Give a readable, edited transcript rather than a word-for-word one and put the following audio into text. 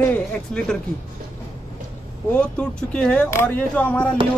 है एक्सीलेटर की, वो टूट चुकी है। और ये जो हमारा लीवर।